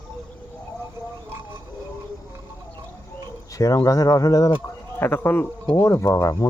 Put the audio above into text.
সেরকম গাছের রস হলে তাহলে এতক্ষণ ওরে বাবা।